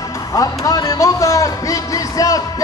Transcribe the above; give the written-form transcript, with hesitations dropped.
1 минута 55.